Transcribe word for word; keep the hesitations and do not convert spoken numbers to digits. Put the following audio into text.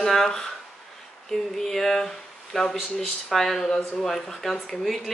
Danach gehen wir, glaube ich, nicht feiern oder so, einfach ganz gemütlich.